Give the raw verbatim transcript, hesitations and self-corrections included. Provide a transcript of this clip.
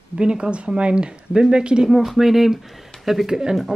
Binnenkant van mijn bumbekje die ik morgen meeneem heb ik een